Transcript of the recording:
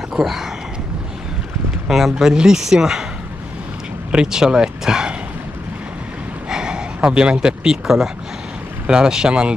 Qua una bellissima riccioletta, ovviamente è piccola, la lasciamo andare.